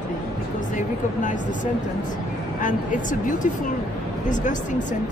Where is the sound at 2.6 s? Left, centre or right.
Left.